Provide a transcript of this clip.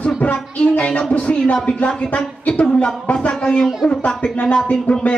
Sobrang ingay ng busina, bigla kitang itulak, basag ang iyong utak, tignan natin kung